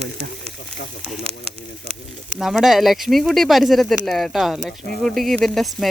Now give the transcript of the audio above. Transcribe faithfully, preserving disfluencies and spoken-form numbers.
നമ്മുടെ ലക്ഷ്മിക്കുട്ടി പരിസരത്തില്ല കേട്ടോ. ലക്ഷ്മിക്കുട്ടിക്ക് ഇതിന്റെ സ്മെൽ.